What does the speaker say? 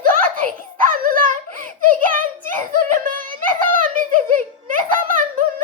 Doğu Türkistanlılar çeken Çin zulmü ne zaman bitecek? Ne zaman bunlar?